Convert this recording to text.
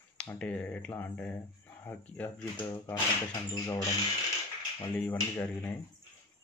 అంటే ఎట్లా అంటే అభిజిత్ కాన్సన్ట్రేషన్ లూజ్ అవ్వడం, మళ్ళీ ఇవన్నీ జరిగినాయి.